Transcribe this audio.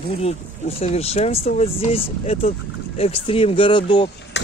Будут усовершенствовать здесь этот экстрим городок.